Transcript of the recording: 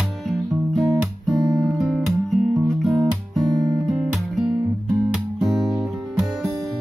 (no speech)